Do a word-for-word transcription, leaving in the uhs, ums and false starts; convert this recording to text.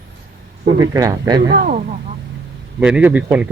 ขึ้นไปกราบได้ไหม ได้เหรอ เหมือนนี่ก็มีคน